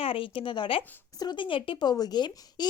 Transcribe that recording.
അറിയിക്കുന്നതോടെ ശ്രുതി ഞെട്ടിപ്പോവുകയും ഈ